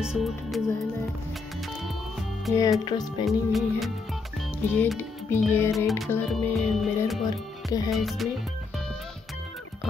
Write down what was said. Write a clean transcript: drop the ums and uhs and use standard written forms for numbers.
Suit design है, ये actress पहनी हुई है। ये भी ये रेड कलर में मिरर वर्क है इसमें।